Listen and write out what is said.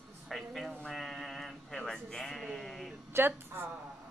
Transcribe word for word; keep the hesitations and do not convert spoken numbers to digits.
How you feeling, Taylor Gang? Jets.